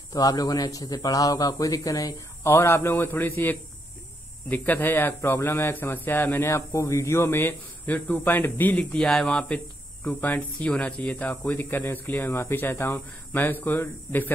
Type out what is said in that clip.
तो आप लोगों ने अच्छे से पढ़ा होगा, कोई दिक्कत नहीं। और आप लोगों को थोड़ी सी एक दिक्कत है या एक प्रॉब्लम है, एक समस्या है, मैंने आपको वीडियो में जो 2.b लिख दिया है वहाँ पे 2.c होना चाहिए था, कोई दिक्कत नहीं, उसके लिए मैं माफ़ी चाहता हूँ। मैं उसको डिस्क्रिप्शन।